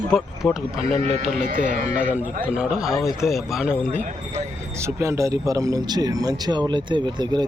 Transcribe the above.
పూటకు 12 లీటర్లు అయితే ఉండదని చెప్తున్నాడు. ఆవు అయితే బాగానే ఉంది. సుఫియాన్ డైరీ ఫారం నుంచి మంచి ఆవులు అయితే వీరి దగ్గర.